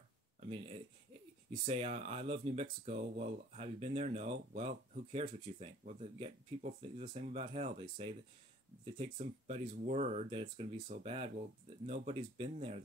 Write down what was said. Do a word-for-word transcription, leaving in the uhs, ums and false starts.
I mean, it, you say, I, I love New Mexico. Well, have you been there? No. Well, who cares what you think? Well, the, get, people think the same about hell. They say that they take somebody's word that it's gonna be so bad. Well, nobody's been there.